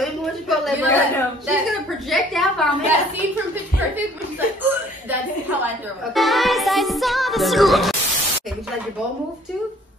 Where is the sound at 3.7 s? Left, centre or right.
Left.